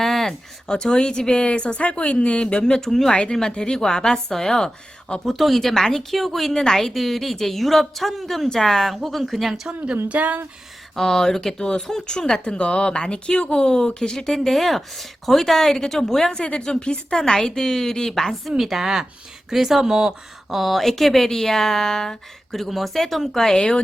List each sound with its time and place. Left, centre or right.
0.0 s a sound: centre
0.7 s speech: centre
5.2 s speech: centre
6.9 s a woman's voice: centre
9.6 s speech: right
10.1 s speech: right
10.9 s speech: centre
16.4 s speech: left
18.3 s a woman's voice: centre
22.5 s a woman's voice: centre
23.6 s speech: left